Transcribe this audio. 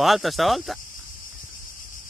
Alta stavolta.